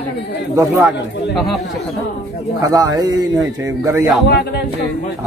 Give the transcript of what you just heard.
दोसरा के। कहाँ पे छै खदा? खदा है नहीं छै गरैया में।